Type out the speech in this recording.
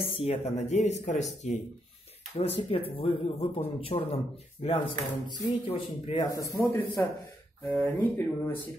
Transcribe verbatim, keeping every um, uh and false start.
Кассета на девять скоростей. Велосипед вы, выполнен в черном глянцевом цвете, очень приятно смотрится. Ниппель у велосипеда.